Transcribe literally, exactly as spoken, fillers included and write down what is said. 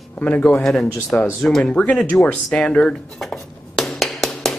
I'm gonna go ahead and just uh, zoom in. We're gonna do our standard.